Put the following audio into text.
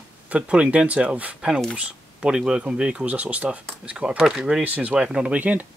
For pulling dents out of panels, bodywork on vehicles, that sort of stuff. It's quite appropriate really, since what happened on the weekend.